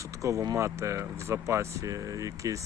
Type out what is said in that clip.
Обов'язково мати в запасі якийсь.